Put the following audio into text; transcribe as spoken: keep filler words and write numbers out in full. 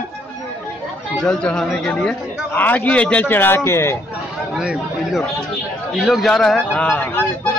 जल चढ़ाने के लिए। आ गई है जल चढ़ा के। नहीं, इन लोग इन लोग जा रहा है। हाँ।